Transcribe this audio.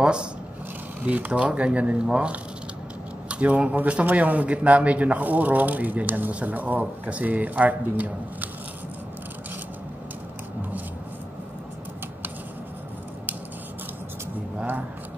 Dito, ganyanin mo. Yung kung gusto mo yung gitna medyo nakaurong, i-ganyan mo sa loob kasi arc din yun. Diba?